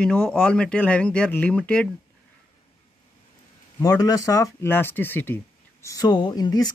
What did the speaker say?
You know, all material having their limited modulus of elasticity. So in this